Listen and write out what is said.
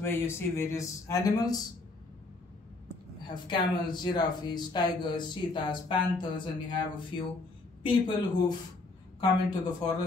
Where you see various animals. You have camels, giraffes, tigers, cheetahs, panthers, and you have a few people who've come into the forest.